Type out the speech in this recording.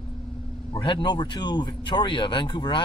We're heading over to Victoria, Vancouver